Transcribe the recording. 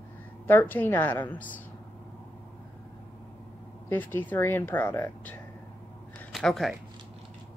13 items. 53 in product. Okay.